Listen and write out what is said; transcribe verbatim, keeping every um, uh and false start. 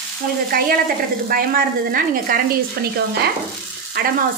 உங்களுக்கு கையால் தட்டுறதுக்கு பயமாக இருந்ததுன்னா நீங்கள் கரண்டி யூஸ் பண்ணிக்கோங்க. அடை மாவு.